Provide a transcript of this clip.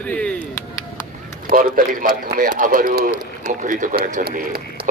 করতালির মাধ্যমে আবারও মুখরিত করার জন্য।